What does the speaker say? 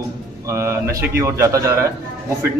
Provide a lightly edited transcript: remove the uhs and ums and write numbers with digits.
नशे की ओर जाता जा रहा है वो फिटनेस।